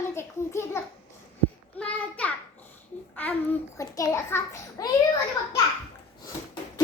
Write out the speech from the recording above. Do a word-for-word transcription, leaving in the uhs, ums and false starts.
มาจากกรุงเทพแล้ว มาจาก อืมขอนแก่นแล้วครับวันนี้พี่บอลจะมาแกะ